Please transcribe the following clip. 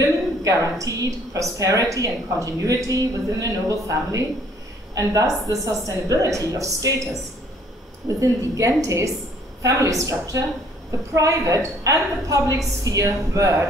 Women guaranteed prosperity and continuity within a noble family, and thus the sustainability of status. Within the gentes family structure, the private and the public sphere merged.